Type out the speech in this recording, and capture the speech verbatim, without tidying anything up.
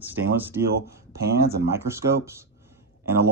Stainless steel pans and microscopes, and along